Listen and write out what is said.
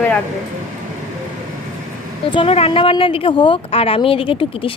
রাখবে। তো চলো রান্না বান্নার দিকে হোক, আর আমি এদিকে একটু কিটি।